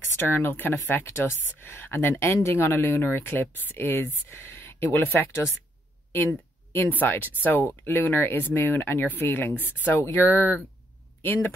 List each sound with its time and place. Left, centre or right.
0.2 s speech: left
5.0 s speech: left
10.0 s speech: left